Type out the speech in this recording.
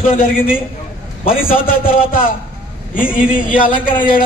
జరిగింది. 10 సంవత్సరాల తర్వాత ఈ అలంకరణ చేయడం.